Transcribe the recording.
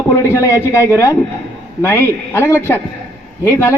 Police स्टेशनला याची काही गरज नाही. आलं का लक्षात? हे झालं.